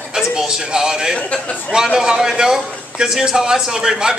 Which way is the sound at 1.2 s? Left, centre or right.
Left.